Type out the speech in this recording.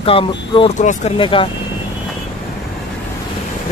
काम road cross करने का।